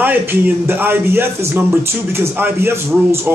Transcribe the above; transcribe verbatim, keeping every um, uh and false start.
My opinion, the I B F is number two because I B F's rules are.